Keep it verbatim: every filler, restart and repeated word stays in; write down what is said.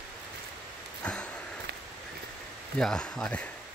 Yeah, I.